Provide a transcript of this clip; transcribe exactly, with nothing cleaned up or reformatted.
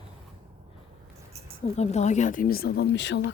Bunlar bir daha geldiğimizde alalım inşallah.